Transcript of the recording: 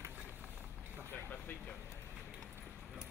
Patrick.